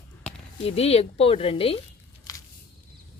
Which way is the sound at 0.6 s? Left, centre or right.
Left.